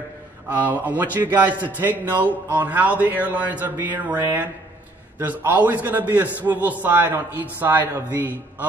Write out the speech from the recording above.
I want you guys to take note on how the airlines are being ran. There's always going to be a swivel side on each side of the